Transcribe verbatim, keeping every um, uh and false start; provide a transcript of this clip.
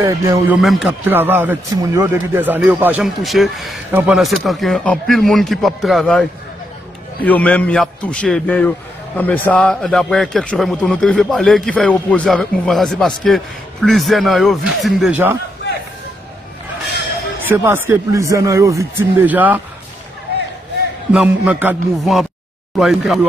Eh bien, yo même qui travaille avec ti moun yo depuis des années, yo pas jamais touché. Pendant ce temps que en pile monde qui pas travail, yo même y a touché, eh bien yo. Non mais ça, d'après quelques chauffeurs moto nous te fait parler qui fait opposer avec mouvement ça, c'est parce que plusieurs nan yo victime déjà. C'est parce que plusieurs nan yo victime déjà dans dans cadre mouvement employé.